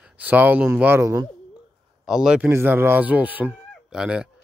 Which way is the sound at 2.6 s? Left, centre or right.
Right.